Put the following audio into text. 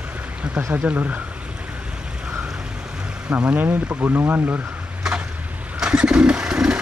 Atas aja lur. Namanya ini di pegunungan lur.